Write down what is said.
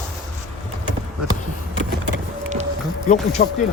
Yok, uçak değil.